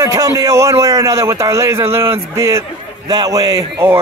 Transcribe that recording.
Come to you one way or another with our Laserloons, be it that way or